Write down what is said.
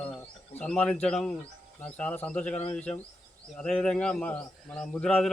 సన్మానించడం నాకు చాలా సంతోషకరమైన విషయం. అదేవిధంగా మన ముదిరాజుల.